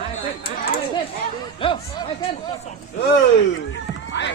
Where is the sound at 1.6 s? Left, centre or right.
Left.